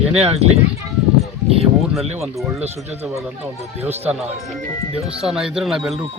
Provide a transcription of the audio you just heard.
ಏನೇ ಆಗಲಿ, ಈ ಊರಿನಲ್ಲಿ ಒಂದು ಒಳ್ಳೆ ಸುಸಜ್ಜಿತವಾದಂಥ ಒಂದು ದೇವಸ್ಥಾನ ಆಗಬೇಕು. ದೇವಸ್ಥಾನ ಇದ್ದರೆ ನಾವೆಲ್ಲರೂ.